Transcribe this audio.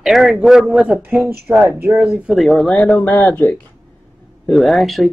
Aaron Gordon with a pinstripe jersey for the Orlando Magic, who actually